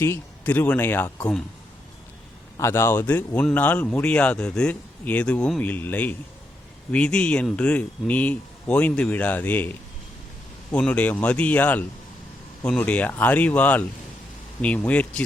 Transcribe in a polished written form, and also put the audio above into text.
திருவினையாக்கும். அதாவது உன்னால் முடியாதது எதுவும் இல்லை. விதி என்று நீ ஓய்ந்து விடாதே. உன்னுடைய மதியால், உன்னுடைய அறிவால் நீ முயற்சி.